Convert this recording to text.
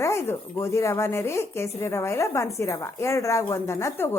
ಇದು ಗೋಧಿ ರವಾನೆ ರೀ, ಕೇಸರಿ ರವಾ ಇಲ್ಲ ಬನ್ಸಿ ರವಾ, ಎರಡರಾಗ ಒಂದನ್ನು ತಗೋ.